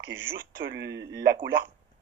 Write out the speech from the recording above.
Que juste la couleur.